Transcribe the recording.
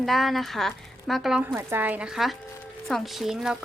ด้านะคะ มากรองหัวใจนะคะ2ชิ้นแล้ว